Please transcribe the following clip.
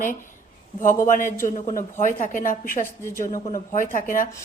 ভগবানের জন্য কোনো ভয় থাকে না, পিশাচদের জন্য কোনো ভয় থাকে না।